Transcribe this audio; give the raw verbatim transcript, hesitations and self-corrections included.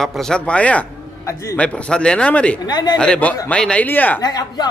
प्रसाद पाया? जी। मैं प्रसाद लेना है हमारी? नहीं, नहीं, नहीं, अरे मैं नहीं लिया। नहीं, आप जाओ।